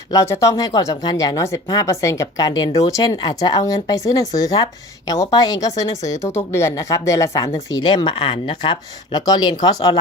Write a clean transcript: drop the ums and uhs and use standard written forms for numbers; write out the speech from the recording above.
เราจะต้องให้ความสำคัญอย่างน้อย 15%กับการเรียนรู้ เช่น อาจจะเอาเงินไปซื้อหนังสือครับ อย่างโอป้าเองก็ซื้อหนังสือทุกๆ เดือนนะครับ เดือนละ 3-4 เล่มมาอ่านนะครับ แล้วก็เรียนคอร์สออนไลน์